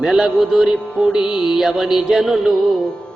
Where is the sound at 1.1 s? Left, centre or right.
Centre.